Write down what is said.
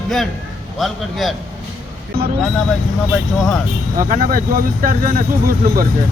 Gate, વાલકટ gate. તમારું? કાનાભાઈ ભીમાભાઈ ચૌહાણ. કાનાભાઈ, જો વિસ્તાર છે અને શું બૂથ નંબર છે?